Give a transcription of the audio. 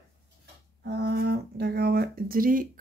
Dan gaan we 3.